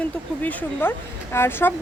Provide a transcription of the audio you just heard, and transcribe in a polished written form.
কিন্তু খুবই সুন্দর। আর সব।